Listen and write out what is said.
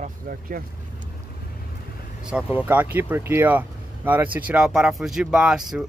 Parafuso aqui, ó. Só colocar aqui porque, ó, na hora de você tirar o parafuso de baixo,